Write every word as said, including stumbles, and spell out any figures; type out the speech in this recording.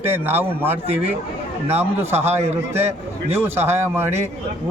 ನಾವು ಮಾಡ್ತೀವಿ, ನಮ್ಮದು ಸಹಾಯ ಇರುತ್ತೆ, ನೀವು ಸಹಾಯ ಮಾಡಿ.